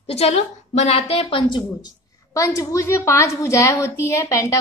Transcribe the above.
तो चलो बनाते हैं पंचभुज। पंचभुज में 5 भुजाएं होती है।